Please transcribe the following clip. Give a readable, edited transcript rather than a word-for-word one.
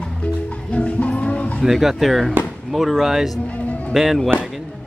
And they got their motorized bandwagon.